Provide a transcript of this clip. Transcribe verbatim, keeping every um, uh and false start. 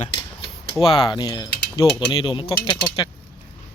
นะ เพราะว่านี่โยกตัวนี้ดูมันก็แก๊กก็แก๊ก